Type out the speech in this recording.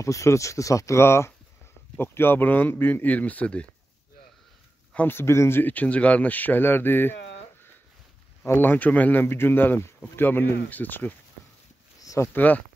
Bu sürü çıxdı satdığa. Oktyabrın bu gün 20-sidir. Hamısı birinci, ikinci qarına şişəklərdir. Allahın köməklə bir günlərim oktyabrın 22-si çıxıb satdığa.